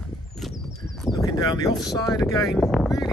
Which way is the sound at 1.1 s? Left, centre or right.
Centre.